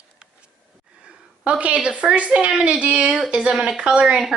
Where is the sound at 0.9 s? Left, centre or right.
Centre.